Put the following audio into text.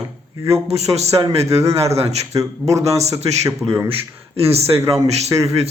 Yok bu sosyal medyada nereden çıktı? Buradan satış yapılıyormuş. Instagram'mış,